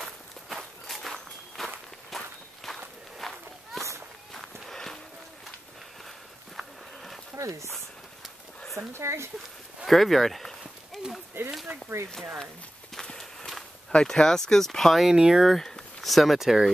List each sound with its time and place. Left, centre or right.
0.0 s walk: centre
6.5 s walk: centre
7.3 s speech: right
8.9 s speech: right
9.8 s speech: centre
11.4 s speech: right
12.9 s walk: centre
13.9 s speech: centre
15.0 s speech: centre
15.4 s speech: centre